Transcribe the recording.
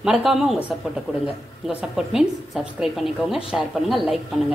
மறக்காமல் உங்கள் சப்போர்ட்டை கொடுங்க. உங்கள் support means subscribe பண்ணிக்கோங்க, ஷேர் பண்ணுங்கள், லைக் பண்ணுங்கள்.